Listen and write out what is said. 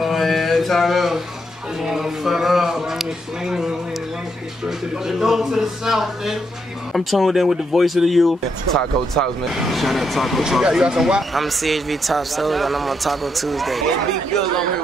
Yeah, Taco. Fuck up. To the south, man. I'm tuned in with the voice of the youth. Taco Talks, man. Shout out Taco Talks. You got some what? I'm CHV Top Soul, and I'm on Taco Tuesday. B Bills, I'm here.